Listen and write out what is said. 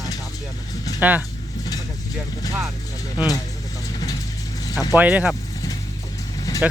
3 เดือนน่ะ มันก็สิเดือนกุมภาเนี่ยมันก็เริ่มไปมันก็ต้อง อ่ะปล่อยเลยครับ